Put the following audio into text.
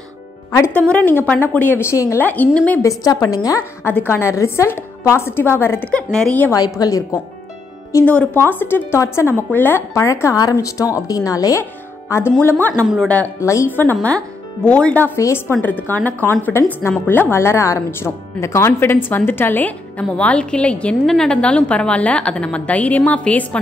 அடுத்த முறை நீங்கள் பண்ணக்கூடிய விஷயங்களை இன்னுமே பெஸ்ட்டாக பண்ணுங்கள். அதுக்கான ரிசல்ட் பாசிட்டிவாக வர்றதுக்கு நிறைய வாய்ப்புகள் இருக்கும். இந்த ஒரு பாசிட்டிவ் தாட்ஸை நமக்குள்ளே பழக்க ஆரம்பிச்சிட்டோம் அப்படின்னாலே அது மூலமாக நம்மளோட லைஃப்பை நம்ம போல்டாக ஃபேஸ் பண்ணுறதுக்கான கான்ஃபிடென்ஸ் நமக்குள்ளே வளர ஆரம்பிச்சிடும். அந்த கான்ஃபிடென்ஸ் வந்துட்டாலே நம்ம வாழ்க்கையில் என்ன நடந்தாலும் பரவாயில்ல, அதை நம்ம தைரியமாக ஃபேஸ்.